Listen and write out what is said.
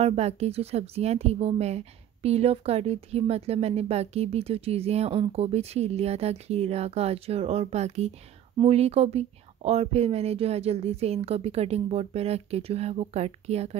और बाकी जो सब्जियां थी वो मैं पील ऑफ कर रही थी, मतलब मैंने बाकी भी जो चीज़ें हैं उनको भी छील लिया था, खीरा, गाजर और बाकी मूली को भी। और फिर मैंने जो है जल्दी से इनको भी कटिंग बोर्ड पे रख के जो है वो कट किया।